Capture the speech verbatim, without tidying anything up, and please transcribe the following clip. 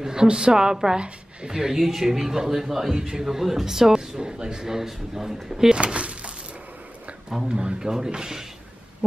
I'm so out of breath. If you're a YouTuber, you've got to live like a YouTuber would. So this sort of place Lois would like. Yeah. Oh my god, it's...